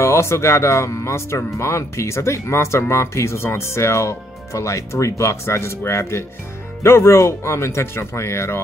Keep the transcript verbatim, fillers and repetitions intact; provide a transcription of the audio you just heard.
I also got um, Monster Monpiece. I think Monster Monpiece was on sale for like three bucks. I just grabbed it. No real um, intention of playing it at all.